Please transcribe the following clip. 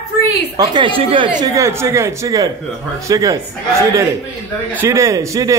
Freeze. Okay, she good, she good, she good, she good. She good. She did it. She did it. She did.